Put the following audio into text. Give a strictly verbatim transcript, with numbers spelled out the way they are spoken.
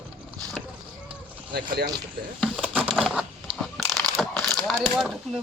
नाही, खाली अंग सुटलंय. वा रे वा, ढकलं.